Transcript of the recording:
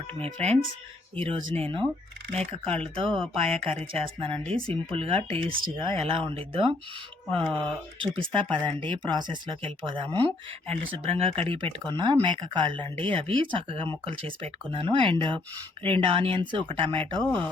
మీ friends, ఈరోజు నేను మేక కాళ్ళతో పాయా కర్రీ చేస్తున్నానండి. సింపుల్గా టేస్ట్గా ఎలా ఉండిద్దో చూపిస్తా పదండి, ప్రాసెస్లోకి వెళ్ళిపోదాము. అండ్ శుభ్రంగా కడిగి పెట్టుకున్న మేక కాళ్ళు అండి, అవి చక్కగా ముక్కలు చేసి పెట్టుకున్నాను. అండ్ 2 ఆనియన్స్, ఒక టమాటో.